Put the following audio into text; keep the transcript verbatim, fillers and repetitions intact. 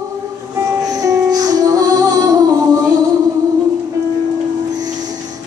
Hello.